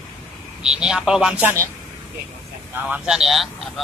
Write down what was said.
Ini apel Wansan ya. Nah, Wansan ya, apel.